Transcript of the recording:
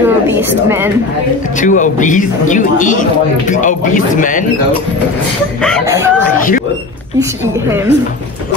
Obese men. Two obese? You eat obese men? You should eat him.